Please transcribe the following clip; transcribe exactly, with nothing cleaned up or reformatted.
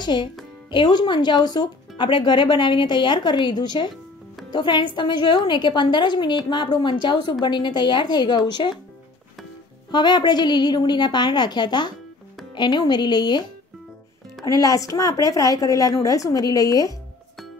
છે એવું જ મંચાવ સૂપ આપણે ઘરે બનાવીને તૈયાર કરી લીધું છે. તો ફ્રેન્ડ્સ, તમે જોયું ને કે પંદર જ મિનિટમાં આપણું મંચાવ સૂપ બનીને તૈયાર થઈ ગયું છે. હવે આપણે જે લીલી ડુંગળીના પાન રાખ્યા હતા એને ઉમેરી લઈએ અને લાસ્ટમાં આપણે ફ્રાય કરેલા નૂડલ્સ ઉમેરી લઈએ.